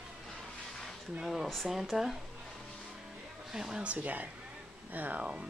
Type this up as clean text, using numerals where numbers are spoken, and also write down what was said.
It's another little Santa. All right, what else we got? Oh,